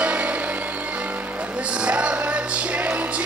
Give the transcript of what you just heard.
And this ever-changing.